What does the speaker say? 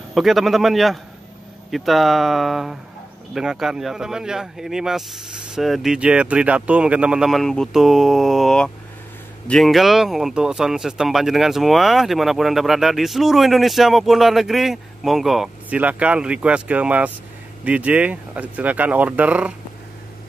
Oke teman-teman ya, kita dengarkan ya teman-teman ya. Ini Mas DJ Tridatu, mungkin teman-teman butuh jingle untuk sound system panjenengan semua dimanapun Anda berada di seluruh Indonesia maupun luar negeri, monggo silahkan request ke Mas DJ, silahkan order.